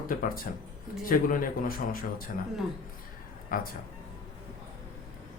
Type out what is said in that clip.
করতে পারছেন? জি। সেগুলো নিয়ে কোনো সমস্যা হচ্ছে না? না। আচ্ছা।